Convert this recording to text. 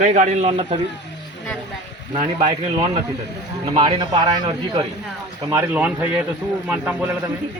કઈ ગાડીની લોન નથી થતી? નાની બાઈકની લોન નથી થતી અને મારીને પારાયણ અરજી કરી કે મારી લોન થઈ જાય તો શું માનતા બોલેલા તમે?